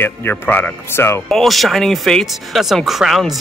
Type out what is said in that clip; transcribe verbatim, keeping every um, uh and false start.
Your product. So all Shining Fates, got some Crown.